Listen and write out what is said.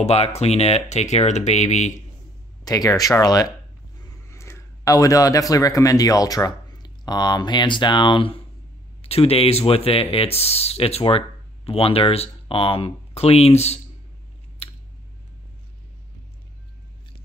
Robot, clean it, take care of the baby, take care of Charlotte. I would definitely recommend the Ultra. Hands down, 2 days with it, it's worked wonders. Cleans.